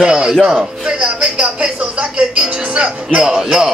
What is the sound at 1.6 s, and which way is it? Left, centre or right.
Speech, centre.